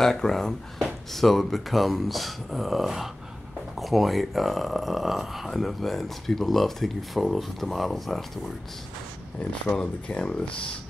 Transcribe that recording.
Background, so it becomes quite an event. People love taking photos with the models afterwards in front of the canvas.